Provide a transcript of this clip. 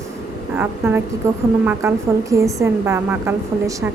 আপনারা কি কখনো মাকাল ফল খেয়েছেন বা মাকাল ফলের শাক?